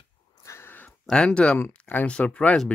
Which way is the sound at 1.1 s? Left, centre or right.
Centre.